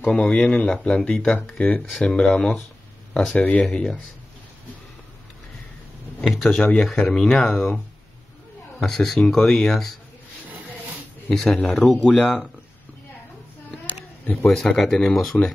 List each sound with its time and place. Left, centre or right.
0.0 s speech: centre
3.3 s speech: left
6.2 s speech: centre
8.7 s speech: centre
11.2 s speech: centre
14.5 s speech: centre